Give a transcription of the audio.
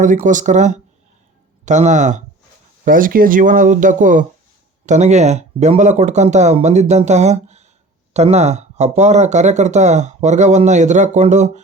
ಮಾಡೋದಕ್ಕೋಸ್ಕರ ತನ್ನ ರಾಜಕೀಯ ಜೀವನದುದ್ದಕ್ಕೂ ತನಗೆ ಬೆಂಬಲ ಕೊಟ್ಕೊಂತ ಬಂದಿದ್ದಂತಹ ತನ್ನ ಅಪಾರ ಕಾರ್ಯಕರ್ತ ವರ್ಗವನ್ನು ಎದುರಾಕ್ಕೊಂಡು.